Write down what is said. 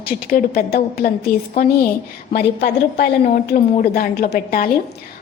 చిటికెడు పెద్ద ఉప్పులను తీసుకొని మరి 10 రూపాయల నోట్లు 3 దాంట్లో పెట్టాలి.